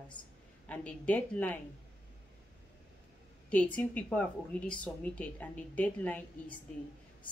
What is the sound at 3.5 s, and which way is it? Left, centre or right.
A woman's voice, centre.